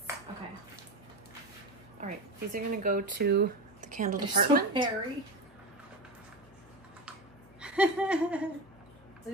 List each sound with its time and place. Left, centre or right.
2.0 s speech: right
7.6 s laughter: centre